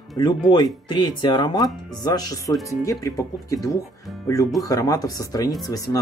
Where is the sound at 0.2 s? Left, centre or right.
Centre.